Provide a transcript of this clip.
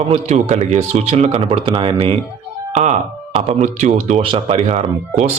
అపమృత్యువు కలిగే సూచనలు కనబడుతున్నాయని, ఆ అపమృత్యు దోష పరిహారం కోసం.